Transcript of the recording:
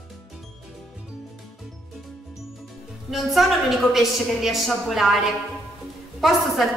Non sono l'unico pesce che riesce a volare. Posso saltare.